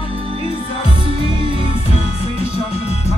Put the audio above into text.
Is a sweet sensation.